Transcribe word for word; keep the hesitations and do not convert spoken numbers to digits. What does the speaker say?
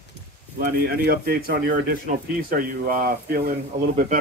Lenny, any updates on your additional piece? Are you uh, feeling a little bit better?